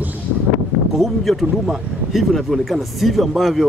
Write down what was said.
Tunduma. Kwa huu mji wa Tunduma hivi unavyoonekana sivyo ambavyo.